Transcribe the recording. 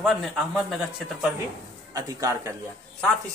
अकबर ने अहमदनगर क्षेत्र पर भी अधिकार कर लिया। साथ ही।